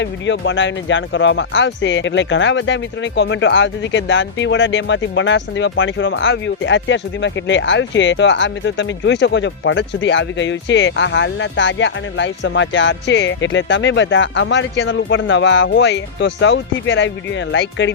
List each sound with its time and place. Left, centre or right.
0.0 s speech: left